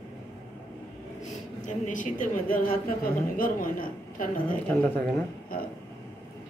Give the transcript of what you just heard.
এমনি শীতের মধ্যে হাত পা কখনো গরম হয় না, ঠান্ডা থাকে। ঠান্ডা থাকে না? হ্যাঁ।